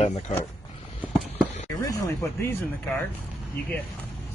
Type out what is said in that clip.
In the cart. Originally put these in the cart. You get